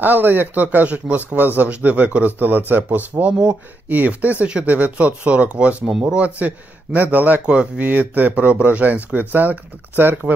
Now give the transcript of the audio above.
Але, як то кажуть, Москва завжди використала це по-своєму, і в 1948 році недалеко від Преображенської церкви.